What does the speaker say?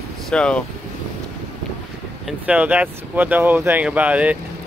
So that's what the whole thing about it.